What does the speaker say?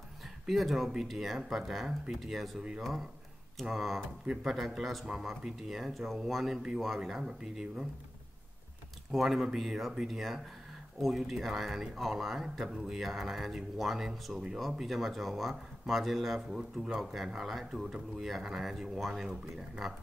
ပြီးတော့ကျွန်တော် btn button btn ဆိုပြီးတော့button class မှာ btn ကျွန်တော် warning ပြီးသွားပြီလားမပြီးသေးဘူးနော်။ Warning မပြီးသေးတော့ btn outline outline warning warning ဆိုပြီးတော့ပြီးကြမှာကျွန်တော်က margin left ကို2လောက်ကန်ထားလိုက်2 warning warning လို့ပေးလိုက်နော်။